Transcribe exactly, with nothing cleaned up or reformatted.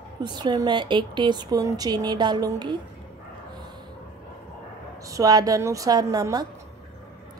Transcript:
उसमें मैं एक टीस्पून चीनी डालूंगी, स्वाद अनुसार नमक।